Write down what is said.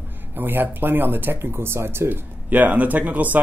And we have plenty on the technical side too. Yeah, on the technical side,